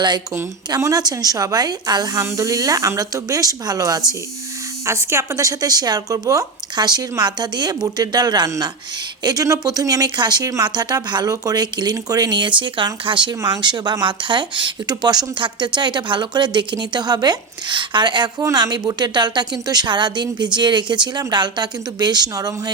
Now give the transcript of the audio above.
আলাইকুম, কেমন আছেন সবাই? আলহামদুলিল্লাহ, আমরা তো বেশ ভালো আছি। আজকে আপনাদের সাথে শেয়ার করব খাসির মাথা দিয়ে বুটের ডাল রান্না। এই জন্য প্রথমে আমি খাসির মাথাটা ভালো করে ক্লিন করে নিয়েছি, কারণ খাসির মাংস বা মাথায় একটু পশম থাকতে চায়, এটা ভালো করে দেখে নিতে হবে। আর এখন আমি বুটের ডালটা কিন্তু সারাদিন ভিজিয়ে রেখেছিলাম, ডালটা কিন্তু বেশ নরম হয়ে